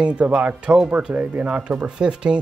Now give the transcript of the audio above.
Of October, today being October 15th.